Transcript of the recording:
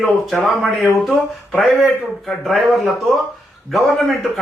చలామణి అవుతూ private డ్రైవర్లతో government.